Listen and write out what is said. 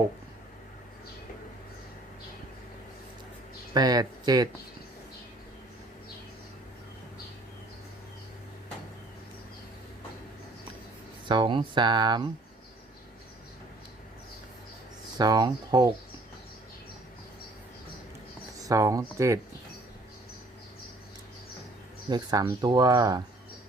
6 8 7 23 26 27 เลข 3 ตัว